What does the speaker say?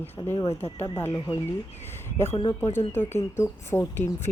এখানের ওয়েদারটা ভালো হয়নি এখনও পর্যন্ত, কিন্তু 14।